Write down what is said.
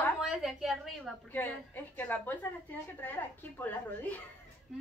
¿Cómo es de aquí arriba? Porque es que las bolsas las tiene que traer aquí por las rodillas.